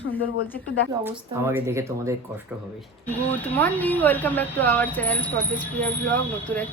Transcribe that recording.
সুন্দর বলছে, একটু দেখো অবস্থা। আমাকে দেখে তোমাদের কষ্ট হবে। Good morning, welcome back to our channel Pardesh Priya vlog. নতুন।